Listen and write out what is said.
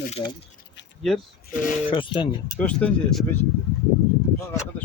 Yer Köstence. Köstence Tepecik'te. Bak arkadaş.